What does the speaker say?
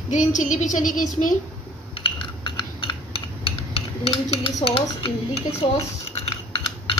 Green chilli भी चली गई इसमें, green chilli sauce, इमली के सॉस।